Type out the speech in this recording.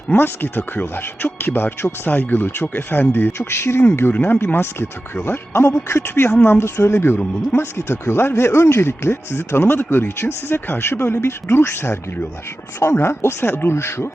Maske takıyorlar. Çok kibar, çok saygılı, çok efendi, çok şirin görünen bir maske takıyorlar. Ama bu kötü bir anlamda söylemiyorum bunu. Maske takıyorlar ve öncelikle sizi tanımadıkları için size karşı böyle bir duruş sergiliyorlar. Sonra o duruşu